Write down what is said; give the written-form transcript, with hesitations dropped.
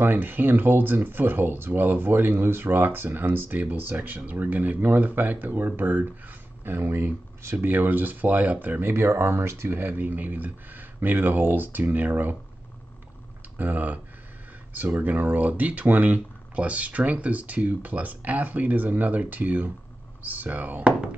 Find handholds and footholds while avoiding loose rocks and unstable sections. We're going to ignore the fact that we're a bird and we should be able to just fly up there. Maybe our armor's too heavy, maybe the hole's too narrow. So we're going to roll a d20 plus strength is 2 plus athlete is another 2. So